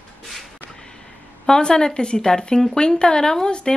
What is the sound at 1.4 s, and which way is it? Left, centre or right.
Speech, centre.